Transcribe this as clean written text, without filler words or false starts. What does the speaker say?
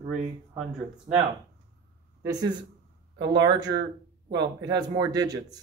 3 hundredths. Now, this is a larger, well, it has more digits.